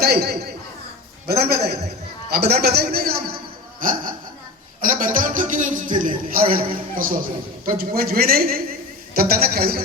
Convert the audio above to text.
બધાને બતાવી, આ બધાને બતાવી નહીં આમ. હા, અને બતાવ તો કીધું લે. હારું હેડો, કશો વાંધો નહીં. તો કોઈ જોઈ નહીં તો તને કહ્યું.